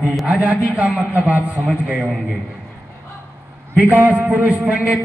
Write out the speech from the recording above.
आजादी का मतलब आप समझ गए होंगे। विकास पुरुष पंडित।